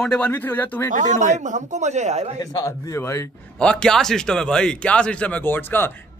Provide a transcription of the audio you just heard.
1v3 हो जाए तुम्हें एंटरटेन हो। भाई हमको मजे आए भाई। ऐसा आदमी है भाई। और क्या सिस्टम है भाई, क्या सिस्टम है गॉड्स का।